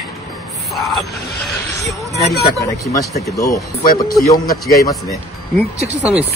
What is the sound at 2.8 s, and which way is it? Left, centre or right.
Speech, centre.